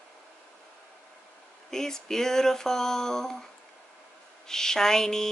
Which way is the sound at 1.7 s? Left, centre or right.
Centre.